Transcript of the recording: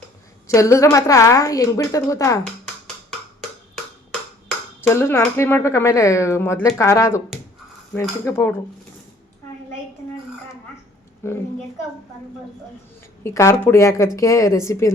ಚೆಲ್ಲಿದ್ರೆ ಮಾತ್ರ ಹೆಂಗೆ ಬೀಳ್ತದೆ ಗೊತ್ತಾ? ಚೆಲ್ಲಿದ್ರೆ ನಾನು ಕ್ಲೀನ್ ಮಾಡ್ಬೇಕು ಆಮೇಲೆ. ಮೊದಲೇ ಖಾರ ಅದು, ಮೆಣಸಿನ್ಕಾಯಿ ಪೌಡ್ರು. ಲೈಟ್ ಖಾರ. ನಿಂಗೆ ಎತ್ಕೊ ಬರ್ಬೋದು. ಈ ಖಾರ ಪುಡಿ ಹಾಕೋದಕ್ಕೆ ರೆಸಿಪಿ.